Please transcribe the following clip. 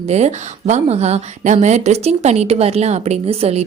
வந்து வா மகா, நாம ட்ரெஸ் சேஞ்ச் பண்ணிட்டு வரலாம் அப்படின்னு சொல்லிட்டு.